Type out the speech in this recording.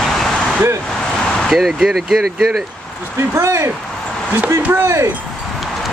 Good. Get it, get it, get it, get it. Just be brave. Just be brave.